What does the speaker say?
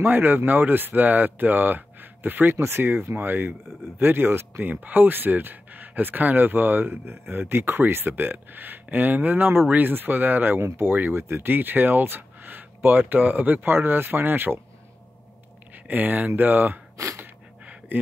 You might have noticed that the frequency of my videos being posted has kind of decreased a bit. And there are a number of reasons for that. I won't bore you with the details, but a big part of that is financial. And